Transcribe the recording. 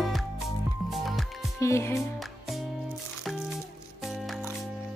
ये है।